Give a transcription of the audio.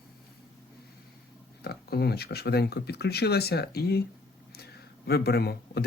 Так, колоночка швиденько підключилася, і виберемо.